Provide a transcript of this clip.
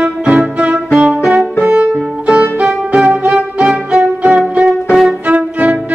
(no speech)